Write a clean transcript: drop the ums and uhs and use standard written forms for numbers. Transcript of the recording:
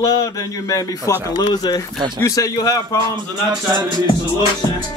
Love, then you made me fucking lose it. You said you have problems and I tried to be a solution.